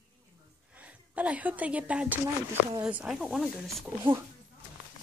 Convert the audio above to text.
But I hope they get bad tonight because I don't want to go to school.